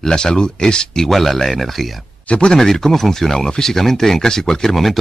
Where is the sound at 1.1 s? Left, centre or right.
Centre.